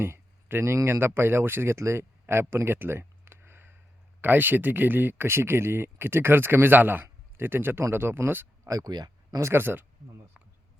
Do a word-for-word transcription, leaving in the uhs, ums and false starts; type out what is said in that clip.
Training यंदा पहिल्या वर्षीच घेतलं आहे, ॲप पण घेतलं आहे. काय शेती केली, कशी केली, किती खर्च कमी झाला, ते त्यांच्या तोंडातून आपणच ऐकूया. नमस्कार सर. नमस्कार.